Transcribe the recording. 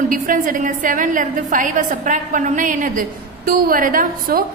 Difference எடுங்க. 7ல இருந்து 5 subtract பண்ணோம்னா என்னது? 2 வருதா? ஸோ